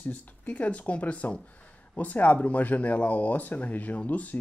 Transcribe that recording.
Cisto. O que é a descompressão? Você abre uma janela óssea na região do cisto.